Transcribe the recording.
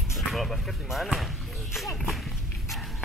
Bola basket di mana ya?